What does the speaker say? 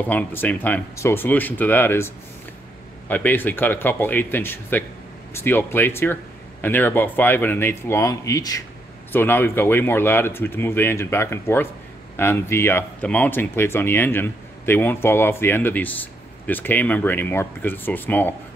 On at the same time. So solution to that is I basically cut a couple 1/8 inch thick steel plates here, and they're about 5 1/8 long each. So now we've got way more latitude to move the engine back and forth, and the mounting plates on the engine, they won't fall off the end of this K member anymore because it's so small.